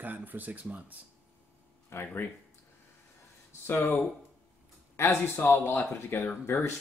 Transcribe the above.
Cotton for 6 months. I agree. So, as you saw while I put it together, very